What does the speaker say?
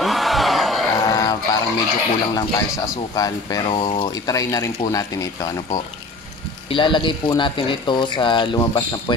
Parang medyo kulang lang tayo sa asukal, pero itry na rin po natin ito. Ano po? Ilalagay po natin ito sa lumabas na puwet.